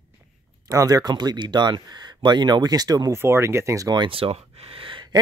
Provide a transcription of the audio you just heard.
They're completely done. But, you know, we can still move forward and get things going. So.